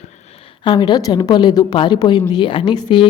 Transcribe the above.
ఆవిడ చనిపోలేదు, పారిపోయింది అని సిఐ.